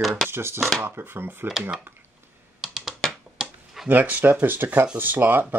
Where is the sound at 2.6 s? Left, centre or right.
Centre.